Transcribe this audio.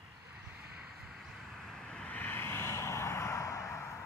(no speech)